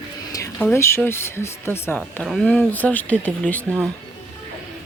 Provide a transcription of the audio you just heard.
Але щось з дозатором. Ну, завжди дивлюсь на.